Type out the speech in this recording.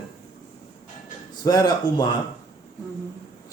Сфера ума.